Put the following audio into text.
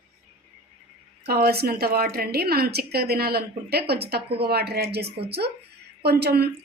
కావాల్సినంత వాటర్ అండి. మనం చిక్కగా తినాలనుకుంటే కొంచెం తక్కువగా వాటర్ యాడ్ చేసుకోవచ్చు. కొంచెం.